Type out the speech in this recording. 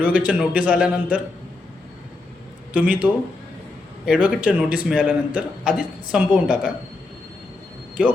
ॲडव्होकेटच्या notice आल्यानंतर तुम्ही तो ॲडव्होकेटच्या नोटीस मिळाल्यानंतर आधीच संपवून टाका. किंवा.